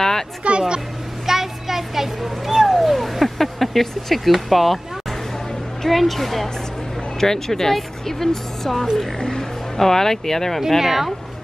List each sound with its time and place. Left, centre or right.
0.4 s speech: right
1.2 s a sound: centre
5.9 s speech: centre
7.2 s speech: centre
10.8 s speech: centre